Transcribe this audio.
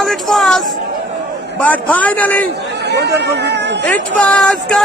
It was, but finally it was.